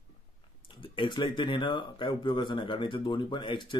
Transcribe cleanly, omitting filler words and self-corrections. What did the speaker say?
एक्सला इथे नेणं काय उपयोगाचं नाही, कारण इथे दोन्ही पण एक्सचे.